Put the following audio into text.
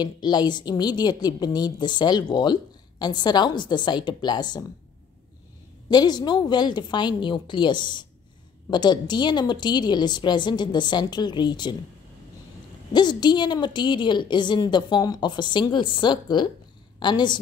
Lies immediately beneath the cell wall and surrounds the cytoplasm. There is no well-defined nucleus, but a DNA material is present in the central region. This DNA material is in the form of a single circle and is